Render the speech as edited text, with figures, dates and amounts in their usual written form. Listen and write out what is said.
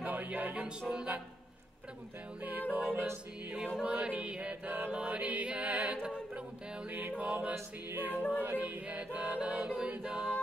Noia i un soldat. Pregunteu-li com es diu Marieta, Marieta. Pregunteu-li com es diu Marieta de l'ull de.